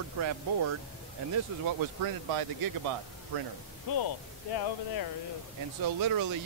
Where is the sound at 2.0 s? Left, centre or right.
Right.